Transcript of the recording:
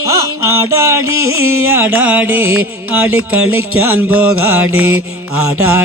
ആടാടി ആടാടി ആടിക്കളിക്കാൻ പോകാടി. ആടാ.